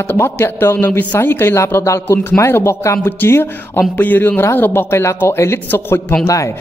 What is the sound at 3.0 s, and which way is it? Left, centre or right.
A man's voice, left.